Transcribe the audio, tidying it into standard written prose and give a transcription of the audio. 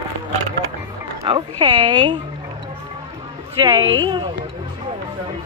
Okay. Jay.